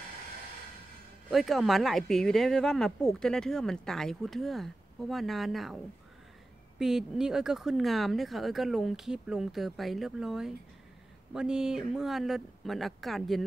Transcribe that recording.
เอื้อยก็เอามาหลายปีอยู่เด้ แต่ว่ามาปลูกแต่ละเทื่อมันตายคู่เทื่อ เพราะว่าหน้าหนาว ปีนี้เอื้อยก็ขึ้นงามเด้อค่ะ เอื้อยก็ลงคลิปลงเตอไปเรียบร้อย บัดนี้เมื่อรถมันอากาศเย็น